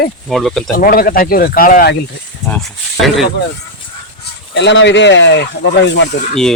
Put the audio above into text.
ನೋಡ್ಬೇಕಂತ. ನೋಡ್ಬೇಕಂತ ಹಾಕಿವ್ರಿ, ಕಾಳ ಆಗಿಲ್ರಿ. ಏನ್ರಿ? ಎಲ್ಲ ನಾವ್ ಇದೇ ಗೊಬ್ಬರ ಯೂಸ್ ಮಾಡ್ತೀವಿ. ಈ.